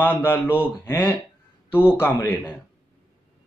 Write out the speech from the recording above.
ईमानदार लोग हैं तो वो कामरेड हैं।